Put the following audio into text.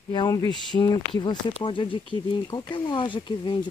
E é um bichinho que você pode adquirir em qualquer loja que vende.